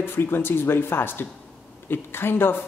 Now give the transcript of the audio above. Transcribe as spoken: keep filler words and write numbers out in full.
Frequencies very fast. It, it kind of